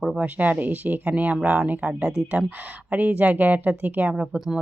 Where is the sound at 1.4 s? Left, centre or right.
Centre.